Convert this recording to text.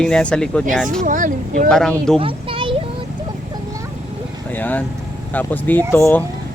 Na yan sa likod niyan, yung parang dome. Ayan. Tapos dito,